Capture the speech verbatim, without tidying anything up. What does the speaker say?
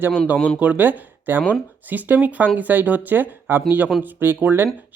যেমন দমন করবে, তেমন সিস্টেমিক ফাঙ্গিসাইড হচ্ছে আপনি যখন স্প্রে করলেন।